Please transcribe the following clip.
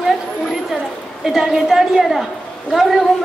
Urritzara eta Getariara. Gaur egun.